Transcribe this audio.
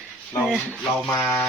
เรามา